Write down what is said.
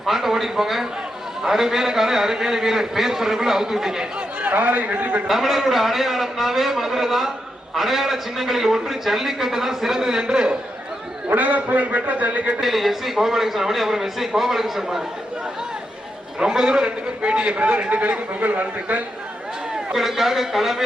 மாட்டை ஓட்டிட்டு போங்க. அருமையான காலை, அருமையான வீரர். பேர் சொல்றதுக்குள்ள அவுத்து விட்டீங்க. காலை வெற்றி பெற்று. தமிழரோட அடையாளம்னாவே மதுரை தான். அடையாள சின்னங்களில் ஒன்று ஜல்லிக்கட்டு தான் சிறந்தது என்று உலக புகழ் பெற்ற ஜல்லிக்கட்டு. எஸ் சி கோபாலகிருஷ்ணன் அவனி, அப்புறம் எஸ் சி கோபாலகிருஷ்ணன். ரொம்ப தூரம் ரெண்டு பேரும் போயிட்டீங்க பிரதர். ரெண்டு பேருக்கும் பொங்கல் வாழ்த்துக்கள். உங்களுக்காக களமே.